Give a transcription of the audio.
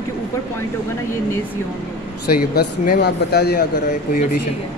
के ऊपर पॉइंट होगा ना, ये नेजियन होगा। सही है। बस मैम आप बता दिए अगर कोई एडिशन।